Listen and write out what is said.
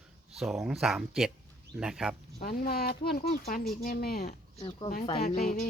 237 นะครับ ฝันว่าทวนความฝันอีกแน่แม่ เอาความ หลัง ฝัน จากได้เล